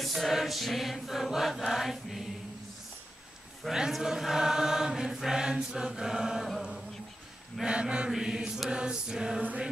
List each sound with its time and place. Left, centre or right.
0.0 s chant: centre
3.9 s chant: centre
7.6 s mantra: centre
8.1 s chant: centre